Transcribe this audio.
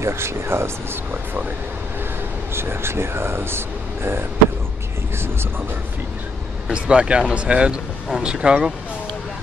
She actually has, this is quite funny, she actually has pillowcases on her feet. Here's the back of Anna's head on Chicago.